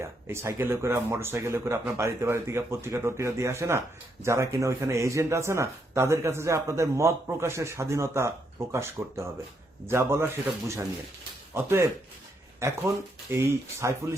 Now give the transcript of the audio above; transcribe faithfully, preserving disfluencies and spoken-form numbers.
এই সাইকেলে করে, মোটর সাইকেলে করে আপনার বাড়িতে বাড়িতে গিয়ে পত্রিকা টত্রিকা দিয়ে আসে না, যারা কিনা ওইখানে এজেন্ট আছে না, তাদের কাছে যে আপনাদের মত প্রকাশের স্বাধীনতা প্রকাশ করতে হবে, যা বলার সেটা বুঝা নিয়ে। অতএব এখন এই সাইফুল।